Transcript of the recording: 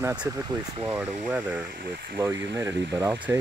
Not typically Florida weather with low humidity, but I'll take